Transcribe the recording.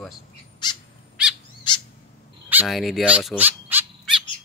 Bos. Nah, ini dia bosku.